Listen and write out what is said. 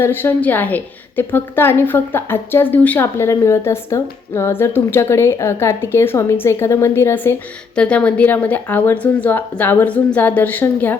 दर्शन जे आहे ते फक्त आणि फक्त आजच्याच दिवशी आपल्याला मिळत असतं. जर तुमच्याकडे कार्तिकेय स्वामींचं एखादं मंदिर असेल तर त्या मंदिरामध्ये आवर्जून जा, दर्शन घ्या.